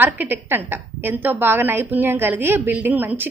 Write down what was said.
Architect అంటాం. ఎంతో బాగా నైపుణ్యం కలిగి బిల్డింగ్ మంచి.